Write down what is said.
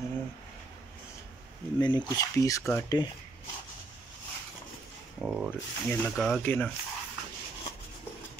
मैंने कुछ पीस काटे और ये लगा के ना।